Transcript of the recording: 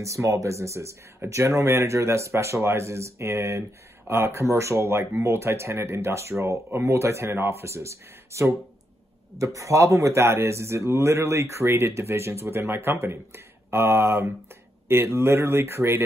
small businesses, a general manager that specializes in commercial, like multi-tenant industrial, multi-tenant offices. So the problem with that is it literally created divisions within my company. It literally created